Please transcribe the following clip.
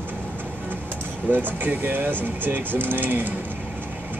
Let's kick ass and take some names.